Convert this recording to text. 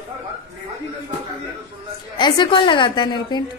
ऐसे कौन लगाता है नेल पेंट?